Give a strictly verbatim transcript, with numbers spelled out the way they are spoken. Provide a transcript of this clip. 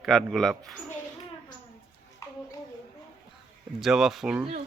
কাঠগোলাপ, জবা ফুল।